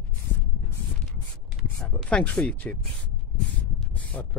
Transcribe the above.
But thanks for your tips. I